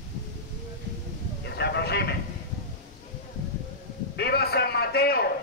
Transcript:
Que se aproxime. ¡Viva San Mateo!